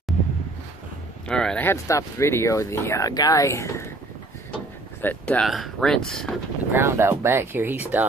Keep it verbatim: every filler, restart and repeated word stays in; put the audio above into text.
All right, I had to stop the video. The uh, guy that uh, rents the ground out back here, he stopped.